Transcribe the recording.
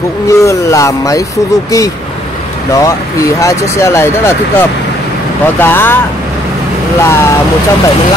Cũng như là máy Suzuki. Đó, thì hai chiếc xe này rất là thích hợp, có giá là 175.